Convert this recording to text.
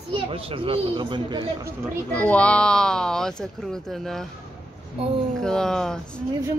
Бачиш, зверху драбинка аж туди. Вау, це круто, да. Клас. Ми вже.